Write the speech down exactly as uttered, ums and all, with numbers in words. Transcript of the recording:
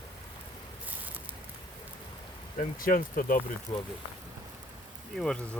Ten ksiądz to dobry człowiek. Miło, że